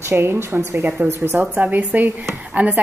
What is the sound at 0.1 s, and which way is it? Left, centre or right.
Speech, right.